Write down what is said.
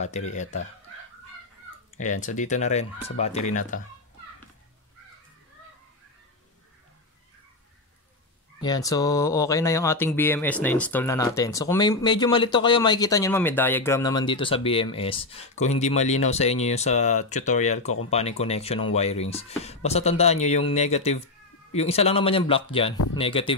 Battery eta. Ayan, so dito na rin sa battery na ta. Ayan, so okay na yung ating BMS na install na natin. So kung medyo malito kayo, makikita nyo naman may diagram naman dito sa BMS. Kung hindi malinaw sa inyo yung sa tutorial ko kung paano yung connection ng wirings. Basta tandaan nyo yung negative, yung isa lang naman yung block dyan, negative.